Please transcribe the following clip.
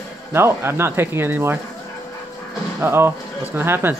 No, I'm not taking it anymore. Uh-oh, what's going to happen?